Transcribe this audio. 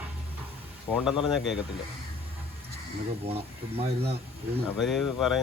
പോണ്ടെന്ന് പറഞ്ഞാൽ കേൾക്കത്തില്ല. നമുക്ക് പോണം, ചുമ്മാ ഇരുന്നാ. അവര്.